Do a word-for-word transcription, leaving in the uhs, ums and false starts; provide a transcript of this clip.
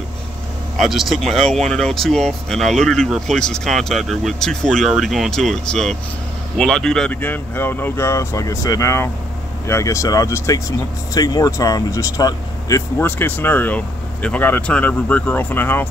I just took my L one and L two off, and I literally replaced this contactor with two forty already going to it. So will I do that again? Hell no, guys. Like I said, now, yeah, like I said, I'll just take some, take more time to just try. If worst case scenario, if I gotta turn every breaker off in the house,